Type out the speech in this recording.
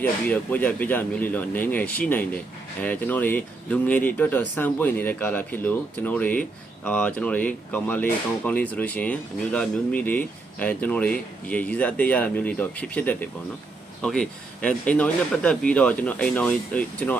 ပြက်ပြီးတော့ကိုကြပြကြမျိုးလေးတော့အနည်းငယ်ရှိနိုင်တယ်။အဲကျွန်တော်တွေလူငယ်တွေအတွက်တော့စမ်းပွင့်နေတဲ့ကာလဖြစ်လို့ကျွန်တော်တွေကောင်မလေးကောင်းကောင်းလေးဆိုလို့ရှိရင်အမျိုးသားမျိုးသမီးတွေအဲကျွန်တော်တွေရည်းစားအသေးရတာမျိုးလေးတော့ဖြစ်ဖြစ်တတ်တယ်ပေါ့နော်။ Okay အဲအိမ်ထောင်ရေးနဲ့ပတ်သက်ပြီးတော့ကျွန်တော်အိမ်ထောင်ကျွန်တော်